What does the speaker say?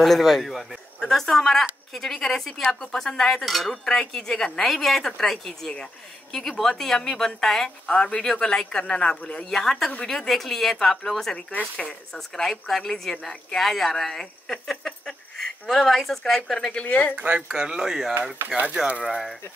ललित भाई। तो दोस्तों हमारा खिचड़ी का रेसिपी आपको पसंद आए तो जरूर ट्राई कीजिएगा, नहीं भी आए तो ट्राई कीजिएगा क्योंकि बहुत ही यम्मी बनता है। और वीडियो को लाइक करना ना भूले। यहाँ तक वीडियो देख लिए तो आप लोगों से रिक्वेस्ट है सब्सक्राइब कर लीजिए ना, क्या जा रहा है। बोलो भाई सब्सक्राइब करने के लिए। सब्सक्राइब कर लो यार, क्या जा रहा है।